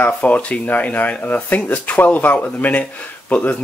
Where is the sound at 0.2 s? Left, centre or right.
Left.